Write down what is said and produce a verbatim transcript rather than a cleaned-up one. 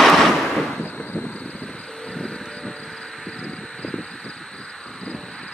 (no speech)